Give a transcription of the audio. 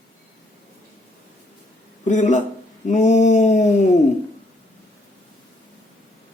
புரியுதுங்களா? நூ.